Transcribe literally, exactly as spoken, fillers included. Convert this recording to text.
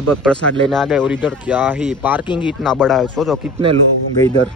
प्रसाद लेने आ गए और इधर क्या ही पार्किंग ही इतना बड़ा है, सोचो कितने लोग होंगे इधर।